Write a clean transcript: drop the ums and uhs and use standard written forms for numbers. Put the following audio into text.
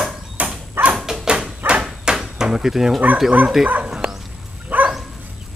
So, makita niyo yung unti-unti.